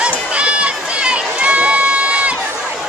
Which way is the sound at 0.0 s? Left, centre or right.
Centre.